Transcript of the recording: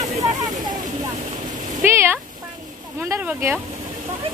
ପିଅ, ମୁଣ୍ଡରେ ପକେଇବ।